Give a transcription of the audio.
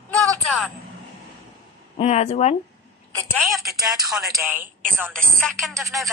Well done. Another one. The Day of the Dead holiday is on the 2nd of November.